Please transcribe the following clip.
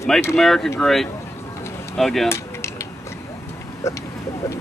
Make America great again.